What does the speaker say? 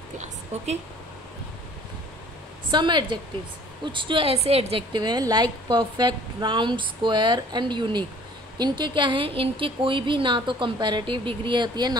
Class. Okay, some adjectives, कुछ जो ऐसे एडजेक्टिव हैं like perfect, round, square and unique, इनके क्या हैं, इनके कोई भी ना तो कंपैरेटिव डिग्री होती है।